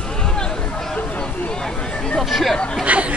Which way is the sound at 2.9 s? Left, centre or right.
Right.